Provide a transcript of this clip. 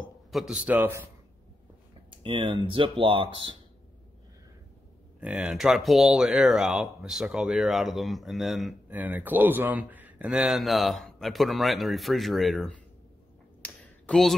Put the stuff in Ziplocs and try to pull all the air out. I suck all the air out of them, and I close them, and then I put them right in the refrigerator. Cools